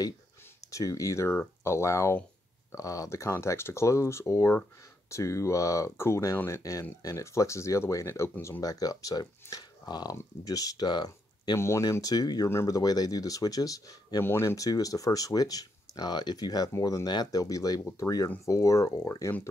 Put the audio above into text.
To either allow the contacts to close or to cool down, and it flexes the other way and it opens them back up. So just M1, M2, you remember the way they do the switches. M1, M2 is the first switch. If you have more than that, they'll be labeled 3 and 4 or M3.